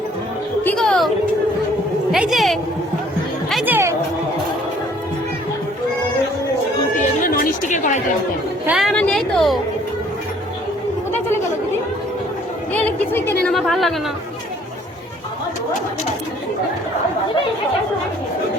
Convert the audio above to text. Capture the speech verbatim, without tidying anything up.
কি গো, এই যে এই যে। এগুলো নন স্টিকের কড়াইতে হতো। হ্যাঁ, আমার নেই তো। কোথায় চলে গেল দিদি? এ কিছুই কেনে না, আমার ভালো লাগে না।